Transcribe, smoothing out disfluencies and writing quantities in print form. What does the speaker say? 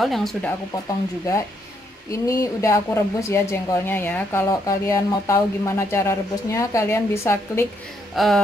Yang sudah aku potong juga. Ini udah aku rebus ya jengkolnya ya. Kalau kalian mau tahu gimana cara rebusnya, kalian bisa klik.